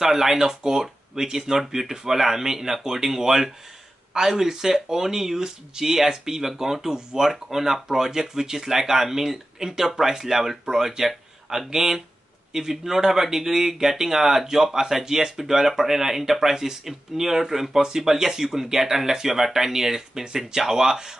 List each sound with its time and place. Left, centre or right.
0.0 s speech: centre